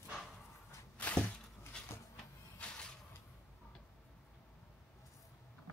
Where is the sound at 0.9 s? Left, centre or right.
Left.